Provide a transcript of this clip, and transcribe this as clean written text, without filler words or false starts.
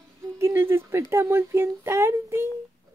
Que nos despertamos bien tarde.